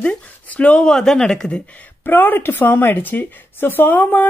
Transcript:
ஸ்லோவாக தான் நடக்குது. ப்ராடக்ட் ஃபார்ம் ஆயிடுச்சு. So form.